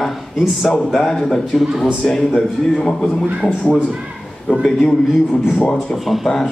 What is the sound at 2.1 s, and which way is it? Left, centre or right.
A man's voice, centre.